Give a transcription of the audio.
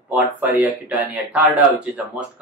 Porphyria cutanea tarda, which is the most